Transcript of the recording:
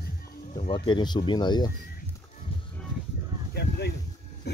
Tem um vaqueirinho subindo aí, ó.